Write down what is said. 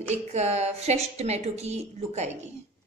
एक fresh tomato की look आएगी।